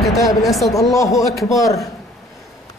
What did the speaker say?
كتائب الأسد، الله أكبر.